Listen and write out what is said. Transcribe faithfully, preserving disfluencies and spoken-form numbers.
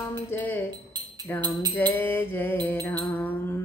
Jai Ram Jai Jai Ram.